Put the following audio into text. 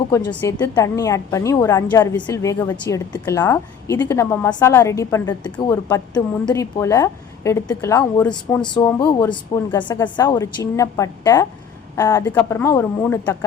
கொஞ்சம் சேர்த்து தண்ணி ஆட் பண்ணி ஒரு 5-6 விசில் வேக வச்சு எடுத்துக்கலாம். இதுக்கு நம்ம மசாலா ரெடி பண்ணுறதுக்கு ஒரு 10 முந்திரி போல் எடுத்துக்கலாம். ஒரு ஸ்பூன் சோம்பு, ஒரு ஸ்பூன் கசகசா, ஒரு சின்ன பட்டை, அதுக்கப்புறமா ஒரு 3 தக்காளி.